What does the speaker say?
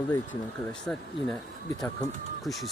Olduğu için arkadaşlar yine bir takım kuş.